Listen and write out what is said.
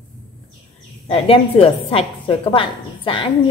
Đem rửa sạch rồi các bạn giã.